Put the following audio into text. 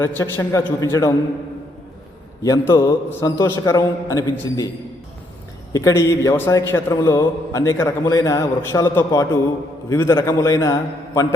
ప్రత్యక్షంగా చూపించడం ఎంతో సంతోషకరం అనిపించింది. ఇక్కడి వ్యవసాయ క్షేత్రంలో అనేక రకములైన వృక్షాలతో పాటు వివిధ రకములైన పంట.